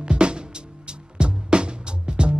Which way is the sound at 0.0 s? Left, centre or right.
Right.